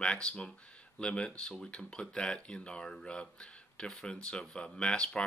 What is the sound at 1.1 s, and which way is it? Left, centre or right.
Speech, left.